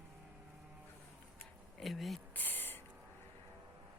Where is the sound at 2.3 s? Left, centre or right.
Left.